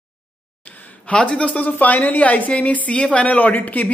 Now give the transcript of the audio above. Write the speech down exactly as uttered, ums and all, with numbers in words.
हाँ जी दोस्तों, तो finally I C A I ने सी ए फाइनल ऑडिट के भी।